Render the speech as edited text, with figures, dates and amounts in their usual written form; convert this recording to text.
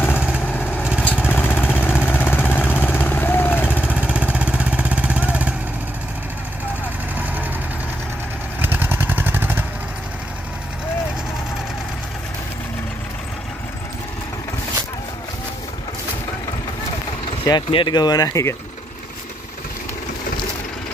शाट net गव्हाण आहे का?